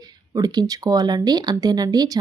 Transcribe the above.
ఉడికించుకోవాలండి. అంతేనండి.